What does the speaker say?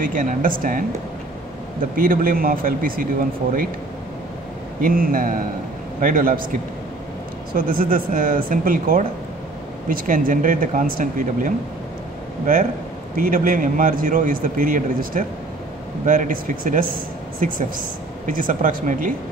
We can understand the PWM of LPC2148 in Radiolabs kit. So this is the simple code which can generate the constant PWM, where PWM MR0 is the period register, where it is fixed as 6Fs, which is approximately